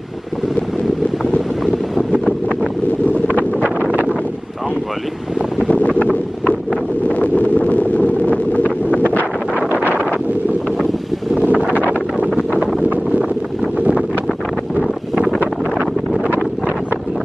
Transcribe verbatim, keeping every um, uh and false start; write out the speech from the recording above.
Dá um gole.